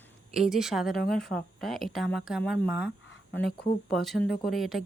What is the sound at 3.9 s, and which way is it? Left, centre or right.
Speech, centre.